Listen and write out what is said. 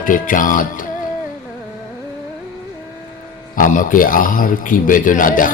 চাঁদ, আমাকে আর কি বেদনা।